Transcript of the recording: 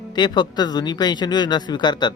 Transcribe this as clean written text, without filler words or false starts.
ते फक्त जुनी पेन्शन योजना स्वीकारतात.